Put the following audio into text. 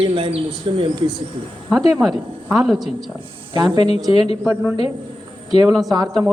9 ముస్లిం MPs ఇప్పుడు. అదే మరి ఆలోచించాలి. క్యాంపెయినింగ్ చేయండి ఇప్పటి నుండే. కేవలం స్వార్థం.